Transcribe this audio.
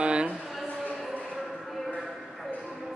One.